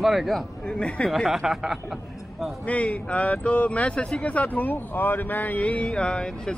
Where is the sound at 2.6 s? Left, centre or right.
Left.